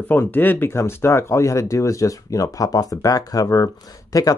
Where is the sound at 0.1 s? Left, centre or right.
Left.